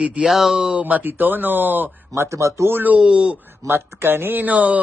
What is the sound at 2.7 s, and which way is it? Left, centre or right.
Speech, right.